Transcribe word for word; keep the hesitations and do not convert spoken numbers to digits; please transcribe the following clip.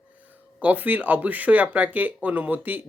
কফিল অবশ্যই আপনাকে অনুমতি।